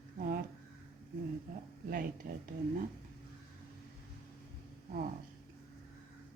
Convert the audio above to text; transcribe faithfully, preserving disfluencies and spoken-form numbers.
R ലൈറ്റായിട്ട് തന്നെ R.